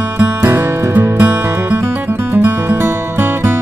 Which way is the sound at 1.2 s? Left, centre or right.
Right.